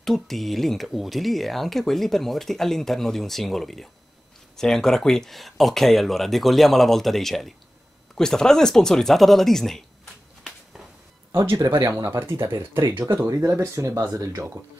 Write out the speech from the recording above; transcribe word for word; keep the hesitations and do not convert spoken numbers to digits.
Tutti i link utili e anche quelli per muoverti all'interno di un singolo video. Sei ancora qui? Ok, allora, decolliamo alla volta dei cieli. Questa frase è sponsorizzata dalla Disney. Oggi prepariamo una partita per tre giocatori della versione base del gioco.